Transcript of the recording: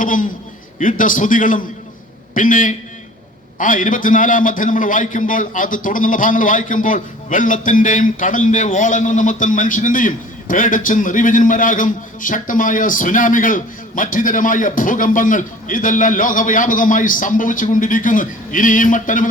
യുദ്ധസ്തുതികളും. പിന്നെ ആ 24-ാം അധ്യായം നമ്മൾ വായിക്കുമ്പോൾ, അത് തുടർന്നുള്ള ഭാഗങ്ങൾ വായിക്കുമ്പോൾ, വെള്ളത്തിന്റെയും കടലിന്റെയും ഓളങ്ങൾ നിമിത്തം മനുഷ്യനെന്ത് ചെയ്യും? പേടിച്ച് നിർവിജന്മാരാകും. ശക്തമായ സുനാമികൾ, മറ്റിതരമായ ഭൂകമ്പങ്ങൾ, ഇതെല്ലാം ലോകവ്യാപകമായി സംഭവിച്ചു കൊണ്ടിരിക്കുന്നു. ഇനിയും മട്ടനവധി.